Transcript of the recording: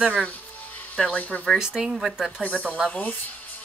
The like reverse thing with the play with the levels.